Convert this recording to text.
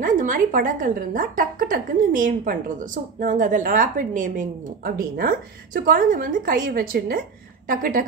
இந்த மாதிரி படங்கள் இருந்தால் டக்கு டக்குன்னு நேம் பண்ணுறது. ஸோ நாங்கள் அதை ரேப்பிட் நேமிங் அப்படின்னா, ஸோ குழந்தை வந்து கையை வச்சுன்னு டக்கு டக்கு.